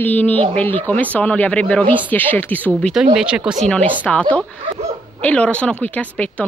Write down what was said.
Belli come sono, li avrebbero visti e scelti subito, invece così non è stato. E loro sono qui che aspettano.